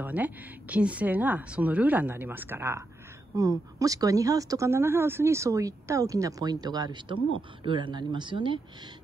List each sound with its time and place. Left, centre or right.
0.0 s speech: centre